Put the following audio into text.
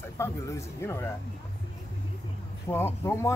I probably lose it. You know that. Well, don't mind.